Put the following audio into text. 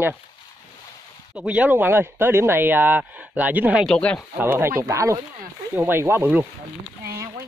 Nha. Tục video luôn bạn ơi, tới điểm này là dính hai chuột nha. Trời ơi, hai chuột đã luôn. Nhưng may quá bự luôn.